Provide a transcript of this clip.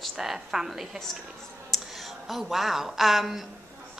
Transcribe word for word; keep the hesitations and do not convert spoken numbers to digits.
Their family histories? Oh, wow. Um,